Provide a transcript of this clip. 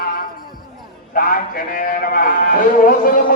సాక్షిణే నమః. శ్రీ ఓసరమ్మ.